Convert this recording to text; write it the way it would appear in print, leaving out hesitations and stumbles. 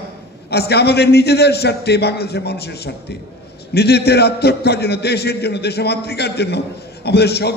আজকে আমাদের নিজেদের স্বার্থে, বাংলাদেশের মানুষের স্বার্থে, নিজেদের আত্মরক্ষার জন্য, দেশের জন্য, দেশমাতৃকার জন্য আমাদের সব।